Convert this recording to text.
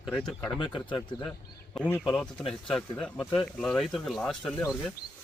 ರೈತರು ಕಡಿಮೆ ಖರ್ಚಾಗ್ತಿದೆ, ಭೂಮಿ ಫಲವತ್ತತೆ ಹೆಚ್ಚಾಗ್ತಿದೆ ಮತ್ತು ರೈತರಿಗೆ ಲಾಸ್ಟಲ್ಲಿ ಅವ್ರಿಗೆ.